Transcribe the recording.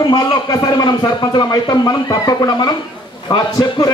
మళ్ళీ ఒక్కసారి మనం సర్పంచ్లం అవుతాం. మనం తప్పకుండా మనం ఆ చెక్కు.